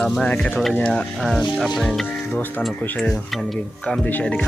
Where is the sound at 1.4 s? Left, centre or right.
Centre.